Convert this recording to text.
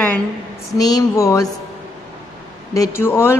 Friend's name was that you all.